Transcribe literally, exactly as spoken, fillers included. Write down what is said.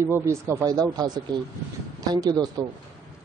वो भी इसका फ़ायदा उठा सकें। Thank you दोस्तों।